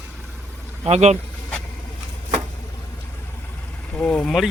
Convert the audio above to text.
આગળ. તો મળી.